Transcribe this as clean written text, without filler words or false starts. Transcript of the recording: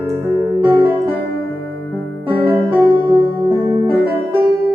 (no speech)